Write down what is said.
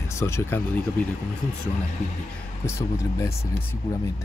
Sto cercando di capire come funziona, quindi questo potrebbe essere sicuramente.